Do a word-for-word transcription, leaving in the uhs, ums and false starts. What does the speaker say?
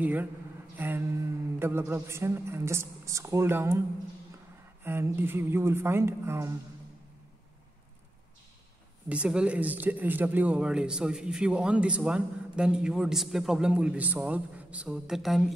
Here and developer option, and just scroll down, and if you, you will find um, disable H W overlay. So if, if you on this one, then your display problem will be solved. So that time.